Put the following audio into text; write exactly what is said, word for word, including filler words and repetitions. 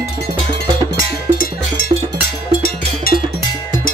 (no speech)